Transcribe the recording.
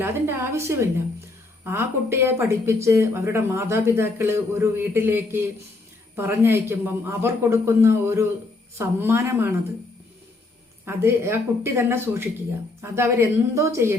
അതിന്റെ ആവശ്യമില്ല. ആ കുട്ടിയെ പഠിപ്പിച്ച് അവരുടെ മാതാപിതാക്കൾ ഒരു വീട്ടിലേക്ക് പറഞ്ഞയക്കുമ്പം അവർ കൊടുക്കുന്ന ഒരു സമ്മാനമാണത്. അത് ആ കുട്ടി തന്നെ സൂക്ഷിക്കുക. അതവരെന്തോ ചെയ്യട്ടെ.